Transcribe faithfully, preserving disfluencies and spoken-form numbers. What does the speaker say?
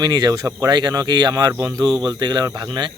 আমি নিয়ে যাবো সব কড়াই, কেন কি আমার বন্ধু বলতে গেলে আমার ভাগ্নে।